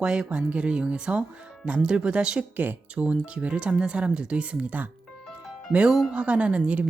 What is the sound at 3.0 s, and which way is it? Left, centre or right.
Speech, right.